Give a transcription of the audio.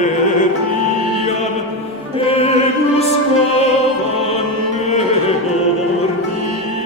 E buscaban.